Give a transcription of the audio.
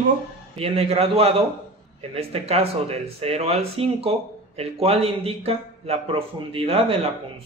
Viene graduado, en este caso del 0 al 5, el cual indica la profundidad de la punción.